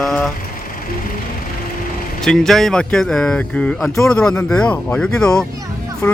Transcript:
징자이 마켓 그 안쪽으로 들어왔는데요. 여기도.